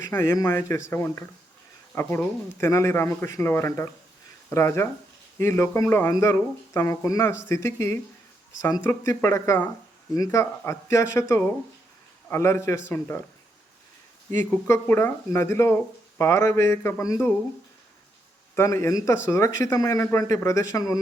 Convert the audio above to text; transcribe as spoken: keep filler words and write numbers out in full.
ఏం మాయ చేసావు అంటాడు. అప్పుడు తెనాలి రామకృష్ణుల వారు అంటారు, రాజా, ఈ లోకంలో అందరూ తమకున్న స్థితికి సంతృప్తి పడక ఇంకా అత్యాశతో అల్లరి చేస్తుంటారు. ఈ కుక్క కూడా నదిలో పారవేయక ముందు తను ఎంత సురక్షితమైనటువంటి ప్రదేశంలో.